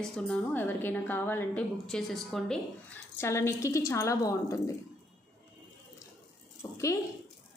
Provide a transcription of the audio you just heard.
చేస్తున్నాను. ఎవరికైనా కావాలంటే బుక్ చేసేసుకోండి. చాలా నెక్కికి చాలా బాగుంటుంది. ఓకే.